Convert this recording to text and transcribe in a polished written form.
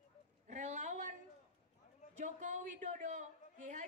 Relawan Joko Widodo.